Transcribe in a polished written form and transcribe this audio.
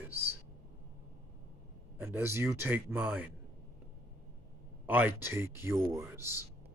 And as you take mine, I take yours.